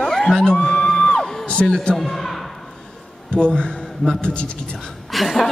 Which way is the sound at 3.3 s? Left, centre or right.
Left.